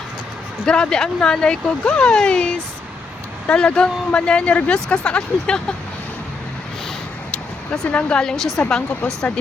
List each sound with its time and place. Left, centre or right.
0.6 s speech: centre
7.3 s a sound: centre
8.6 s speech: left